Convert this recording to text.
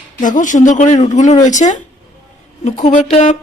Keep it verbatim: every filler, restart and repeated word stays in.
দেখো সুন্দর করে রুটগুলো রয়েছে, খুব একটা।